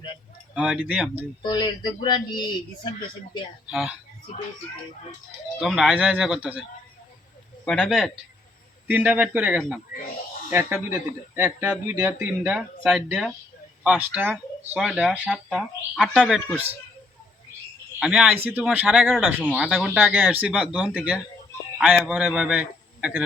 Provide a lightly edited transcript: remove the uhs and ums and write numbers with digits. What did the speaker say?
হ্যাঁ, এটি দিয়াম দিই। তলের যে গুড়া দিয়ে দি সাববে সাববে। হ্যাঁ। সিবে সিবে। তোমরা আইজা আইজা করতেছে। কয়টা বেড? তিনটা বেড করে গেছিলাম। একটা, দুইটা, তিনটা, একটা, দুইটা, তিনটা, চারটা, পাঁচটা, ছয়টা, সাতটা, আটটা বেড করছি। আমি আইছি তোমার 11:30টার সময়, আধা ঘন্টা আগে আসছি বা দোকান থেকে। আয়া পরে ভাবে একেবারে।